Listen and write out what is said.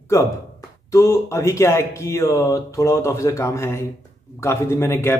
कब। तो अभी क्या है कि थोड़ा बहुत ऑफिस का काम है ही, काफ़ी दिन मैंने गैप।